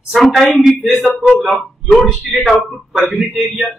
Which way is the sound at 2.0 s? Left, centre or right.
Centre.